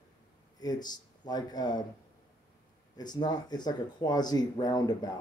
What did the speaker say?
It's like it's like a quasi roundabout.